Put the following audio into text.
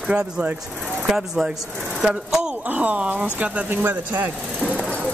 Grab his legs. Grab his legs. Grab his, oh, I almost got that thing by the tag.